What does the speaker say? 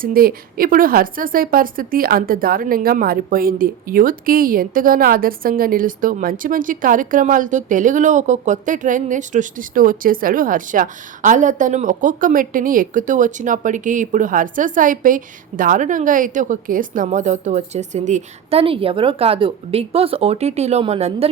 ఇప్పుడు హర్ష సాయి పరిస్థితి అంత దారుణంగా మారిపోయింది. యూత్కి ఎంతగానో ఆదర్శంగా నిలుస్తూ మంచి మంచి కార్యక్రమాలతో తెలుగులో ఒక కొత్త ట్రెండ్ని సృష్టిస్తూ వచ్చేశాడు హర్ష. అలా తను ఒక్కొక్క మెట్టుని ఎక్కుతూ వచ్చినప్పటికీ ఇప్పుడు హర్ష సాయిపై దారుణంగా అయితే ఒక కేసు నమోదవుతూ వచ్చేసింది. తను ఎవరో కాదు, బిగ్ బాస్ ఓటీటీలో మనందరి.